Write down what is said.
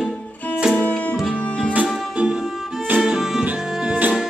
(no speech)